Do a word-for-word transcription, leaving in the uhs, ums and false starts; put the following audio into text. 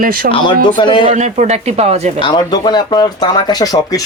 আমার দোকানে ধরনের প্রোডাক্টই পাওয়া যাবে। আমার দোকানে আপনার তামা কাঁসা সবকিছু।